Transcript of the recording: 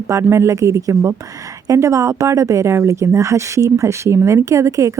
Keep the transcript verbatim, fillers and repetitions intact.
ഡിപ്പാർട്ട്മെൻറ്റിലൊക്കെ ഇരിക്കുമ്പം എന്റെ വാപ്പാടെ പേരാണ് വിളിക്കുന്നത്, ഹഷീം ഹഷീം എന്ന്. എനിക്കത് കേൾക്കുമ്പോൾ.